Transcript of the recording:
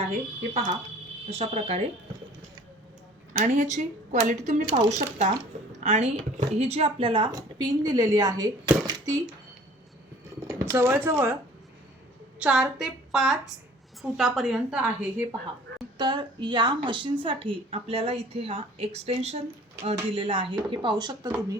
आहे. हे पहा अशा प्रकारे आणि ह्याची क्वालिटी तुम्ही पाहू शकता. आणि ही जी आपल्याला पिन दिलेली आहे ती जवळजवळ 4 ते 5 फुटापर्यंत आहे. हे पहा. तर या मशीनसाठी आपल्याला इथे हा एक्सटेन्शन दिलेला आहे. हे पाहू शकता तुम्ही.